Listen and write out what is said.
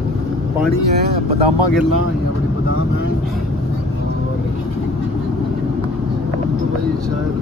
पानी है बादामा गिरना, ये बड़ी बादाम है। और तो भाई शायद।